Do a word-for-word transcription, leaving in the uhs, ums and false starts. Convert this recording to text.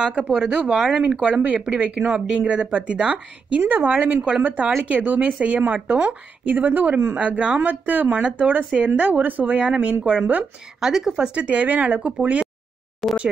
பார்க்க போகிறது வாழை மீன் குழம்பு எப்படி வைக்கணும் அப்படிங்கிறத பற்றி தான். இந்த வாழை மீன் குழம்பு தாளிக்க எதுவுமே செய்ய மாட்டோம். இது வந்து ஒரு கிராமத்து மணத்தோடு சேர்ந்த ஒரு சுவையான மீன் குழம்பு. அதுக்கு ஃபஸ்ட்டு தேவையான அளவுக்கு புளியை.